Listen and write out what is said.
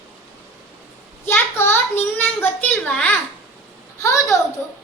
ಯಾಕೋ ನಿಂಗ್ ನಂಗೆ ಗೊತ್ತಿಲ್ವಾ? ಹೌದೌದು.